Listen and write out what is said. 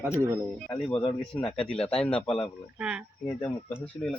কাটি দিব লাগে। কালি বজাৰত গৈছিল, নাকাটিলা, টাইম নাপালা বোলে। সি এতিয়া মোক কৈছে চুলি।